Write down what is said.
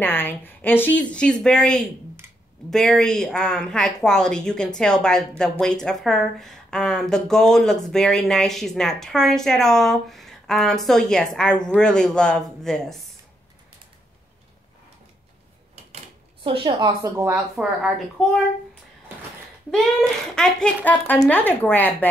And she's very, very high quality. You can tell by the weight of her. The gold looks very nice. She's not tarnished at all. So yes, I really love this. So she'll also go out for our decor. Then I picked up another grab bag.